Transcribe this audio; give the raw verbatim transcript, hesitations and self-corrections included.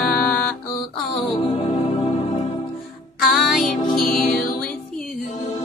Not alone. I am here with you.